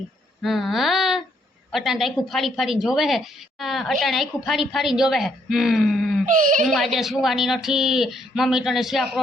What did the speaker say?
હા, અટાણે આખું ફાડી ફાડીને જોવે હે. હા, અટાણે આખું ફાડી ફાડીને જોવે હે. હું આજે સુવાની નથી મમ્મી, તને શાક.